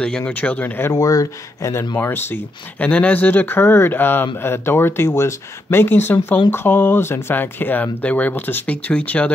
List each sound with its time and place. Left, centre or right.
0.2 s speech: left
0.9 s speech: left
2.0 s speech: left